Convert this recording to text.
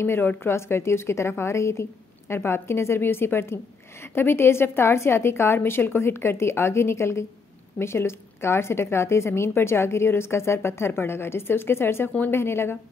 में road cross करती उसकी तरफ आ रही थी। अरबाब की नज़र भी उसी पर थी। तभी तेज़ रफ्तार से आती कार मिशेल को हिट करती आगे निकल गई। मिशेल उस कार से टकराते ज़मीन पर जा गिरी और उसका सर पत्थर पर लगा, जिससे उसके सर से खून बहने लगा।